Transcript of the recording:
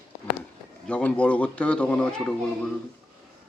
হ্যাঁ, যখন বড় করতে হবে তখন আবার ছোটো বড় করে।